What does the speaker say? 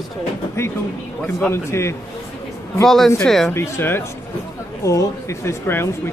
People can volunteer. Volunteer. To be searched, or if there's grounds, we